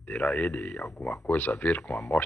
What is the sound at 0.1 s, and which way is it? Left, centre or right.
Speech, centre.